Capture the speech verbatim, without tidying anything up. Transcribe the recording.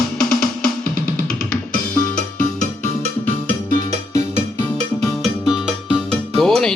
Tuna.